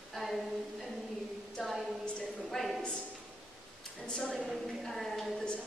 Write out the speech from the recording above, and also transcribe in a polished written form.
And you die in these different ways. And something that's